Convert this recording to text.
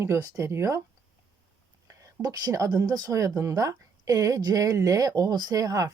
Gösteriyor. Bu kişinin adında soyadında E, C, L, O, S harfi.